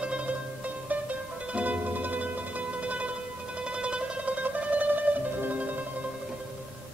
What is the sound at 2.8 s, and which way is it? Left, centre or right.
Music, right.